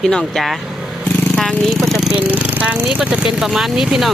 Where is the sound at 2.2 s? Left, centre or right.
Right.